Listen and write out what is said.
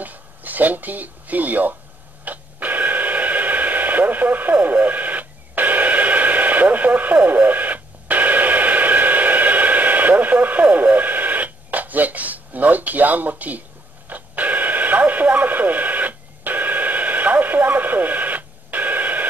Senti figlio. 6. Noi chiamo ti.